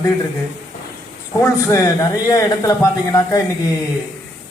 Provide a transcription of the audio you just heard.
வந்துகிட்டு இருக்கு. ஸ்கூல்ஸ் நிறைய இடத்துல பார்த்தீங்கன்னாக்கா இன்னைக்கு.